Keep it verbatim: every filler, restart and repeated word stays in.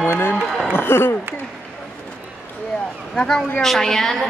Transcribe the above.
Women. Yeah. Cheyenne.